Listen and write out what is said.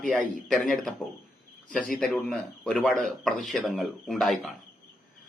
ായി തെരഞ്ഞെടുത്തപ്പോൾ ശശി തരൂരിന് ഒരുപാട് പ്രതിഷേധങ്ങൾ ഉണ്ടായി കാണും.